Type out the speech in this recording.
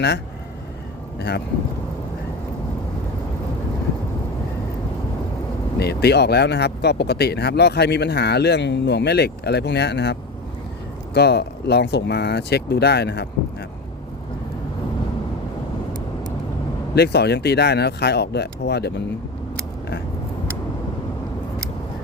นะครับ นี่ตีออกแล้วนะครับ ก็ปกตินะครับแล้วใครมีปัญหาเรื่องหน่วงแม่เหล็กอะไรพวกนี้นะครับ ก็ลองส่งมาเช็คดูได้นะครับ เลข2ยังตีได้นะคลายออกด้วย เพราะว่าเดี๋ยวมัน